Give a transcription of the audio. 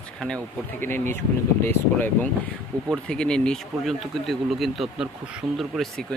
মাঝখানে উপর থেকে নিয়ে নিচ পর্যন্ত লেস করা এবং উপর থেকে নিয়ে নিচ পর্যন্ত কিন্তু এগুলো কিন্তু আপনার খুব সুন্দর করে সিকোয়েন্স।